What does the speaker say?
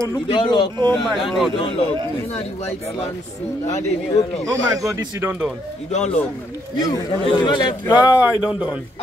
Luk di bon. Oh my God. Oh my God, dis i dɔn dɔn. I dɔn lɔk. Ah, i dɔn dɔn.